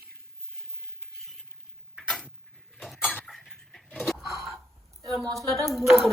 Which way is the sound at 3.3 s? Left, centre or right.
Centre.